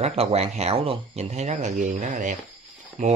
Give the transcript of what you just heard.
Rất là hoàn hảo luôn, nhìn thấy rất là ghiền, rất là đẹp. Mua.